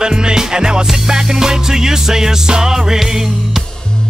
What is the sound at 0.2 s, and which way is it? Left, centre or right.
Music, centre.